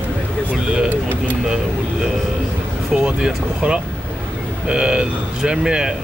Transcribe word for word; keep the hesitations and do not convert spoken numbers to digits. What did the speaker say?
والمدن والمفوضيات الأخرى. الجميع.